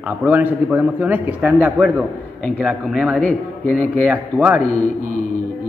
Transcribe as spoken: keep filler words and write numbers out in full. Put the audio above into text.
Aprueban ese tipo de mociones, que están de acuerdo en que la Comunidad de Madrid tiene que actuar y, y,